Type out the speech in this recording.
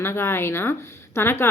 తనక.